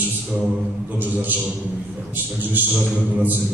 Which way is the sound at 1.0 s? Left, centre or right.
Right.